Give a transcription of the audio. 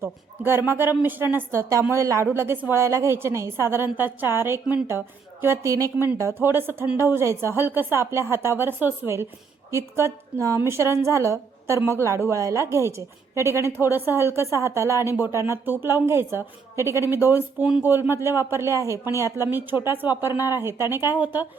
गरमागरम मिश्रण असतं, त्यामुळे लाडू लगेच वळायला घ्यायचे नाही. साधारणतः 4-1 मिनटं किंवा 3-1 मिनटं थोडंसं थंड होऊ जायचं. हलकंसं आपल्या हातावर सोसवेल इतकं मिश्रण झालं तर मग लाडू वळायला घ्यायचे. या ठिकाणी थोडंसं हलकंसं हाताला आणि बोटांना तूप लावून घ्यायचं. या ठिकाणी मी 2 स्पून गोलमधले वापरले आहे, पण यातला मी छोटाच वापरणार आहे. त्याने काय होतं?